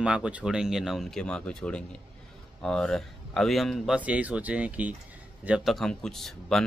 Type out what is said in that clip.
माँ को छोड़ेंगे ना उनके माँ को छोड़ेंगे। और अभी हम बस यही सोचे हैं कि जब तक हम कुछ बन।